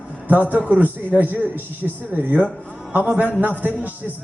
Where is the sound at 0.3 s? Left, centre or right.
Right.